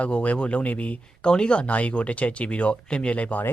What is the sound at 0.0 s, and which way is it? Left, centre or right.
Speech, left.